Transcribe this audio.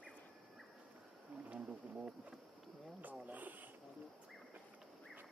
ហាន់រូបបូប ញ៉ាមកแล้ว។